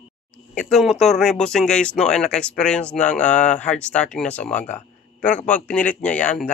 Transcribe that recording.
Itong motor ni Bossing guys, no, ay naka-experience ng hard starting na sa umaga. Pero kapag pinilit niya yan,